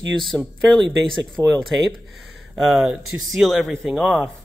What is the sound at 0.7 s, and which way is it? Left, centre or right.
Speech, centre.